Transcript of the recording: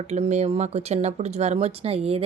మేము మాకు చిన్నప్పుడు జ్వరం వచ్చినా ఏదైనా.